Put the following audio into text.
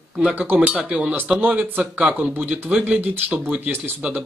На каком этапе он остановится, как он будет выглядеть, что будет, если сюда